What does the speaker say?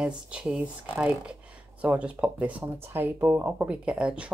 Cheesecake. So I'll just pop this on the table. I'll probably get a